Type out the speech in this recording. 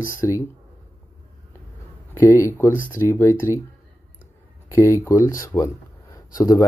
3, k equals 3 by 3, k equals 1. So the